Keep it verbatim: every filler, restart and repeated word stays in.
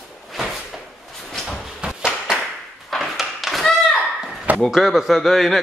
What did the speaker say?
Bun, basa dai.